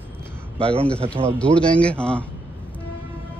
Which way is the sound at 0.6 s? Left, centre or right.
Centre.